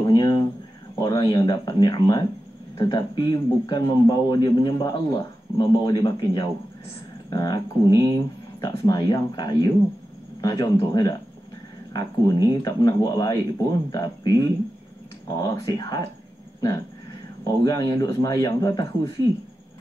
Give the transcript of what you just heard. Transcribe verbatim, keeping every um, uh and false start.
Contohnya orang yang dapat nikmat tetapi bukan membawa dia menyembah Allah, membawa dia makin jauh. Ha, aku ni tak semayang kaya. Ha, contohnya tak? Aku ni tak pernah buat baik pun tapi oh sihat. Nah, orang yang duduk semayang tu atas kursi.